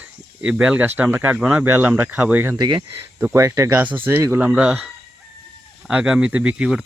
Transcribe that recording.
এই বেল গাছটা আমরা কাটবো না, বেল আমরা খাবো এখান থেকে। তো কয়েকটা গাছ আছে, এগুলো আমরা আগামীতে বিক্রি করতে।